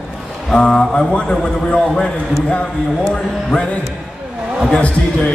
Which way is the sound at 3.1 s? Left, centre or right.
Centre.